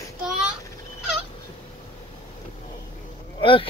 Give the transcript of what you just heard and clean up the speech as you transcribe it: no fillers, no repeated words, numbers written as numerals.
Okay.